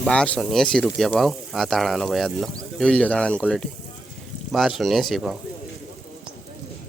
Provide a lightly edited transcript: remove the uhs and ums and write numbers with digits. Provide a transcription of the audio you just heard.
1280 રૂપિયા ભાવ આ ધાણાનો ભાઈ આજનો. જોઈ લો ધાણાની ક્વોલિટી, 1280 ભાવ.